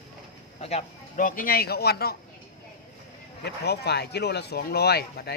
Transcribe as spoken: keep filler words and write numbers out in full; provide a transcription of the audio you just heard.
นะครับดอกใหญ่ๆก็อ่อนเนาะ เห็ดเพาะฝ่ายกิโลละสองร้อยบัดใด